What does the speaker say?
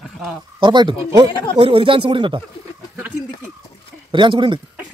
ഉറപ്പായിട്ടും. ഒരു ചാൻസ് കൂടി ഉണ്ട് കേട്ടോ, ഒരു ചാൻസ് കൂടി ഉണ്ട്.